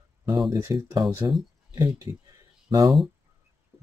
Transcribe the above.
Now this is 1080. Now.